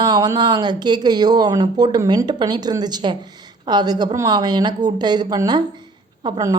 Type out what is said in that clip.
அவன் தான் அங்கே கேக்கையோ அவனை போட்டு மென்ட்டு பண்ணிகிட்டு இருந்துச்சே. அதுக்கப்புறமா அவன் எனக்கு விட்ட இது பண்ண அப்புறம்.